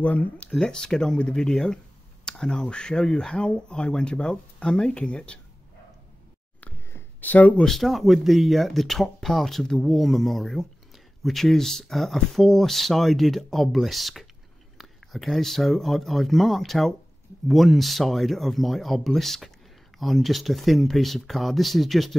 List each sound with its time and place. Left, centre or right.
0.0 s speech: left
0.7 s speech: centre
2.2 s a sound: centre
2.7 s speech: left
7.2 s speech: left
7.6 s speech: centre